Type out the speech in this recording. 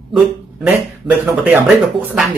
ដូចនេះនៅក្នុងប្រទេសអាមេរិក ពួកស្ដាំ។